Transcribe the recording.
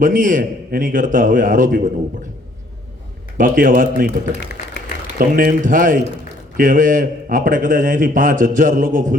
બનીએ એની કરતાં હવે આરોપી બનવું પડે, બાકી આ વાત નહીં પતે. તમને એમ થાય કે હવે આપણે કદાચ અહીંથી 5000 લોકો.